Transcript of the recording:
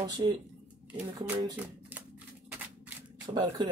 Shit in the community. Somebody could.